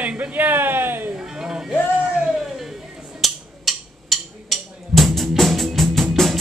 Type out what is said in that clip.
But yay! Yay!